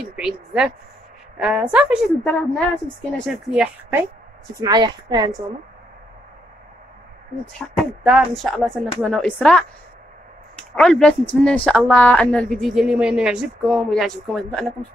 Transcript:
بعيد بزاف. صافي جيت للدار البنات، مسكينه جابت لي حقي، جبت معايا حقي هانتوما، جبت حقي للدار ان شاء الله تناخذ أنا واسراء. والبنات نتمنى ان شاء الله ان الفيديو ديال اليوم انه يعجبكم، ولا عجبكم انكم.